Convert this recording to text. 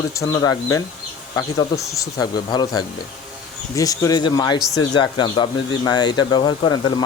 পরিচ্ছন্ন রাখবেন, পাখি তত সুস্থ থাকবে, ভালো থাকবে। বিশেষ করে যে মাইটসের যে আক্রান্ত, আপনি যদি এটা ব্যবহার করেন তাহলে।